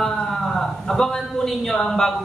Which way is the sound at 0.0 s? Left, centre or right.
Centre.